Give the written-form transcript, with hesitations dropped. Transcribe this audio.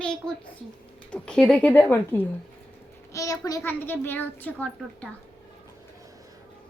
বের করছি। তো খেদে খেদে আবার কি হয়? এই দেখুন, এখান থেকে বের হচ্ছে কটরটা।